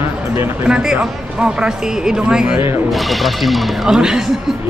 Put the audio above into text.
Lebih enak. Nanti operasi hidung lagi. Operasi. Operasi.